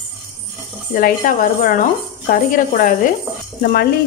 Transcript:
இது லைட்டாக வறுபடணும், கருகிடக்கூடாது. இந்த மல்லி.